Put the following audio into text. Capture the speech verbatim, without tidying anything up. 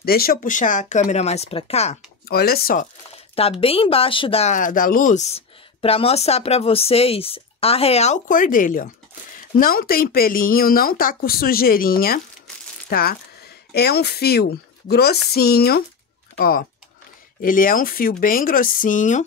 Deixa eu puxar a câmera mais pra cá. Olha só, tá bem embaixo da, da luz pra mostrar pra vocês a real cor dele, ó. Não tem pelinho, não tá com sujeirinha, tá? É um fio grossinho, ó. Ele é um fio bem grossinho.